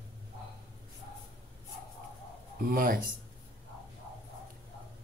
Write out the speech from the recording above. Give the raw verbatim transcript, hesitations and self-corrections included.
Mais.